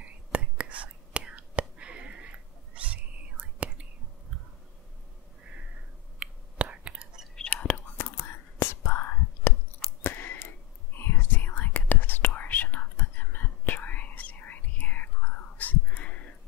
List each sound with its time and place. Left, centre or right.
0.0 s whispering: centre
6.1 s whispering: centre
7.4 s whispering: centre
8.0 s whispering: left
10.0 s a sound: left
11.0 s whispering: left